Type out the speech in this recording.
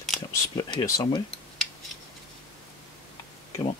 That will split here somewhere. Come on.